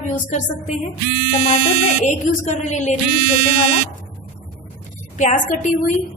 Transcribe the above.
Use कर सकते हैं। टमाटर मैं एक यूज कर ले रही हूँ छोटे वाला। प्याज कटी हुई।